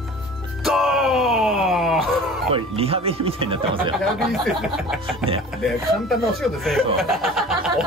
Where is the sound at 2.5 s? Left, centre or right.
Centre.